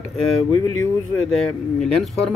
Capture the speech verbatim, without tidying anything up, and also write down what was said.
Uh, we will use the lens formula.